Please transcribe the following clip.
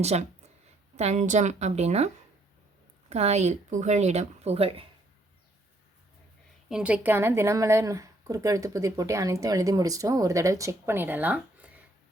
தஞ்சம் அப்படின்னா காயில், புகலிடம், புகழ். இன்றைக்கான தினமலர் குறுக்கெழுத்து புதிர் போட்டி அனைத்தும் எழுதி முடிச்சிட்டோம். ஒரு தடவை செக் பண்ணிடலாம்.